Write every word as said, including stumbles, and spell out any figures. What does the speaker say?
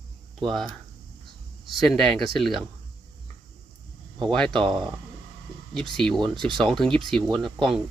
ตัวเส้นแดงกับเส้นเหลือง บอกว่าให้ต่อ ยี่สิบสี่ โวลต์ สิบสอง ถึง ยี่สิบสี่ โวลต์กล้อง